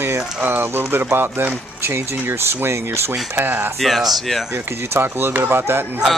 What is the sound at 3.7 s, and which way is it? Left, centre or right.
Speech, centre.